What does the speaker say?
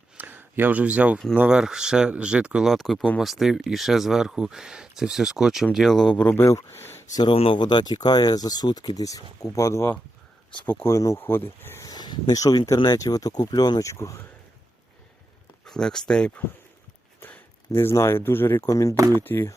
Я вже взяв наверх, ще жидкою латкою помастив і ще зверху це все скотчем діло обробив. Все одно вода тікає за сутки, десь куба два спокійно уходить. Знайшов в інтернеті отаку пленочку. Flex Tape. Не знаю, дуже рекомендують її.